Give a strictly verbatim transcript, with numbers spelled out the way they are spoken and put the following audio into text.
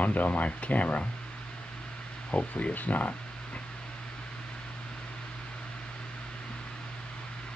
On my camera. Hopefully it's not.